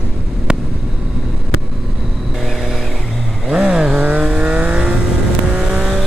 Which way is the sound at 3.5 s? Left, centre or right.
Right.